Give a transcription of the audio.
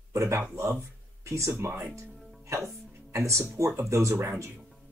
But about love, peace of mind, health, and the support of those around you.